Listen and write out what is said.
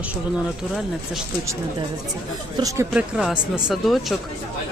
Що воно натуральне, це штучне деревце. Трошки прекрасно садочок.